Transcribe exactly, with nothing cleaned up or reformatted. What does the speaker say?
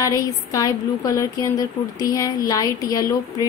आ रही sky blue colour के अंदर कुर्ती है, light yellow print.